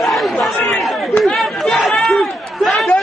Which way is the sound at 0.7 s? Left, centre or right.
Centre.